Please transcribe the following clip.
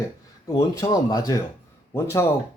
원청하고 맞아요. 원청하고.